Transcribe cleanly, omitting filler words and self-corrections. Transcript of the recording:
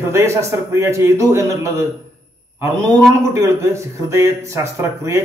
ഹൃദയ ശസ്ത്രക്രിയ ചെയ്തു എന്നുള്ളത്, 600ഓളം കുട്ടികൾക്ക് ഹൃദയ ശസ്ത്രക്രിയ.